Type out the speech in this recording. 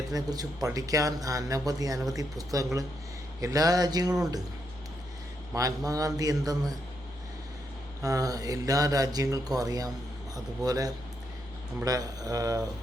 അദ്ദേഹത്തിനെക്കുറിച്ച് പഠിക്കാൻ അനവധി അനവധി പുസ്തകങ്ങൾ എല്ലാ രാജ്യങ്ങളുമുണ്ട്. മഹാത്മാഗാന്ധി എന്തെന്ന് എല്ലാ രാജ്യങ്ങൾക്കും അറിയാം. അതുപോലെ നമ്മുടെ.